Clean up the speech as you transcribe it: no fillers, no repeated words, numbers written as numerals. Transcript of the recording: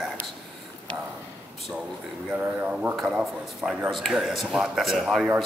Backs. So we got our work cut out for us. 5 yards a carry. That's a lot. That's a lot of yards.